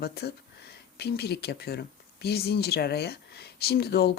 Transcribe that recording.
Batıp pimpirik yapıyorum. Bir zincir araya. Şimdi dolgu.